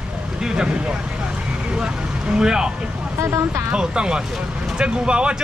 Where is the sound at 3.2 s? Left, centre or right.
Right.